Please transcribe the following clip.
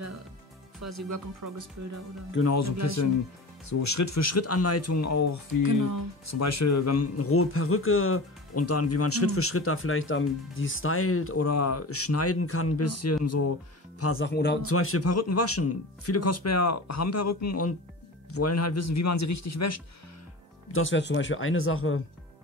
Quasi Work-in-Progress-Bilder oder Genau, so ein bisschen so Schritt-für-Schritt-Anleitungen auch, wie zum Beispiel, wenn eine rohe Perücke und dann, wie man Schritt für Schritt da vielleicht dann die stylt oder schneiden kann ein bisschen, so ein paar Sachen. Oder zum Beispiel Perücken waschen. Viele Cosplayer haben Perücken und wollen halt wissen, wie man sie richtig wäscht. Das wäre zum Beispiel eine Sache.